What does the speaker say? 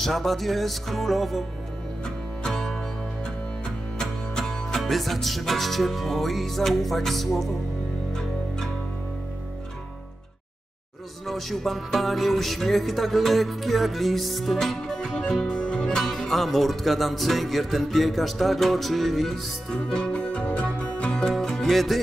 Szabat jest królową, by zatrzymać ciepło i zaufać słowo. Roznosił pan, panie, uśmiechy tak lekkie jak listy, a Mordka Dancygier, ten piekarz tak oczywisty.